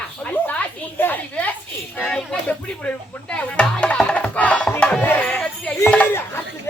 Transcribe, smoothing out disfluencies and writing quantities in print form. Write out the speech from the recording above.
அடி தாசி, அடி வேசி, என்ன எப்படி முண்டை, உன் தாலி அறக்கும். இரு, இரு.